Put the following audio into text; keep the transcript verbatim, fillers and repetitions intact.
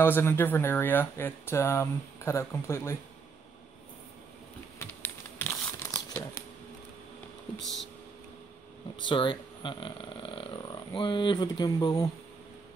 I was in a different area, it um, cut out completely. Let's check. Oops. Oops, sorry. Uh, wrong way for the gimbal.